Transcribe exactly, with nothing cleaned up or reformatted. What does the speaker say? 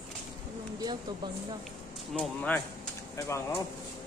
Lung dial to bang da. Nom nai. Ai bang o.